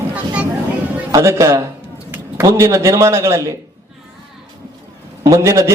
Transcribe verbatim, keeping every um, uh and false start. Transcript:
ಅದಕ್ಕ ಮುಂದಿನ ದಿನಮಾನಗಳಲ್ಲಿ ಮುಂದಿನ ದಿನ.